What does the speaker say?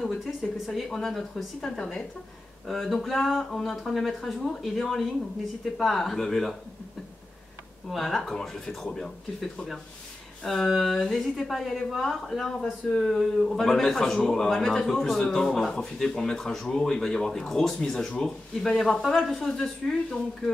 Nouveauté, c'est que ça y est, on a notre site internet. Donc là, on est en train de le mettre à jour. Il est en ligne, donc n'hésitez pas à... Vous l'avez là. Voilà. Comment je le fais trop bien. Tu le fais trop bien. N'hésitez pas à y aller voir. Là, on va le mettre à jour. Là. On a un peu plus de temps, on va en profiter pour le mettre à jour. Il va y avoir des grosses mises à jour. Il va y avoir pas mal de choses dessus, donc.